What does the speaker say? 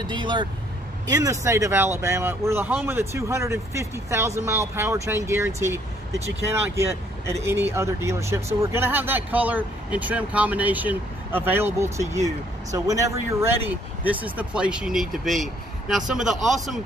Dealer in the state of Alabama. We're the home of the 250,000 mile powertrain guarantee that you cannot get at any other dealership. So we're gonna have that color and trim combination available to you. So whenever you're ready, this is the place you need to be. Now, some of the awesome